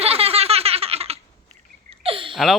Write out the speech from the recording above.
Hello.